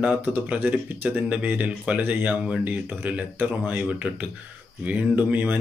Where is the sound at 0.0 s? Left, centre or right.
Centre.